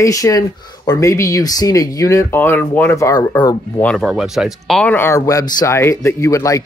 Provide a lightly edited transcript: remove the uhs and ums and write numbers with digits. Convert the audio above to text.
Or maybe you've seen a unit on one of our websites, on our website that you would like.